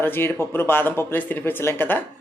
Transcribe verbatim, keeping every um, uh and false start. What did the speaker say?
జీడిపప్పులు, బాదం పప్పులు వేసి తినిపించలేం కదా.